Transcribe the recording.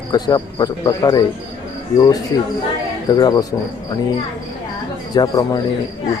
कशा प्रकारे व्यवस्थित दगडापासून आणि ज्याप्रमाणे.